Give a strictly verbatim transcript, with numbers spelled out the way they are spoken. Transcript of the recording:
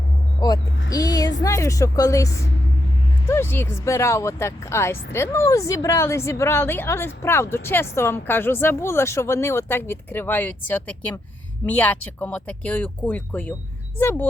От, і знаю, що колись хто ж їх збирав отак айстри? Ну, зібрали, зібрали, але правду, чесно вам кажу, забула, що вони отак відкриваються отаким м'ячиком, отакою кулькою. Забула.